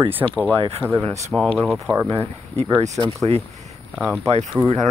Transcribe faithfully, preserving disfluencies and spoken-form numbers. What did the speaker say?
Pretty simple life. I live in a small little apartment, eat very simply, um, buy food. I don't